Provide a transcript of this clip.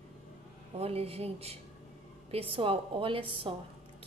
Olha, gente. Pessoal, olha só.